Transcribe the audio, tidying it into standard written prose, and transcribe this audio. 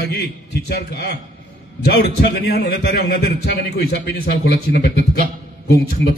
Agi teacher ka·a. Jao 200-han on·etari angnade 200-ko hisapeni sal 30-na baita tika. Gong 10-ba.